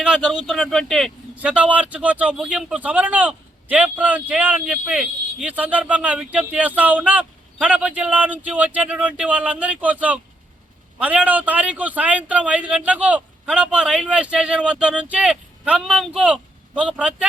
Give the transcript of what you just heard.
జరుగుతున్నటువంటి శతవార్షికోత్సవ ముగింపు సభలను జయప్రదం చేయాలని చెప్పి ఈ సందర్భంగా విజ్ఞప్తి చేస్తా ఉన్నాం. కడప జిల్లా నుంచి వచ్చేటటువంటి వాళ్ళందరి కోసం 17వ తారీఖు సాయంత్రం 5 గంటలకు కడప రైల్వే స్టేషన్ వద్ద నుంచి ఖమ్మంకు ఒక ప్రత్యేక